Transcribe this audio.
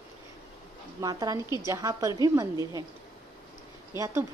माता रानी की जहाँ पर भी मंदिर है, या तो।